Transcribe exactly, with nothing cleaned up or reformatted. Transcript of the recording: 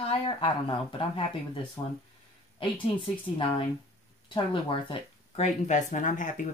Higher? I don't know, but I'm happy with this one. eighteen sixty-nine. Totally worth it. Great investment. I'm happy with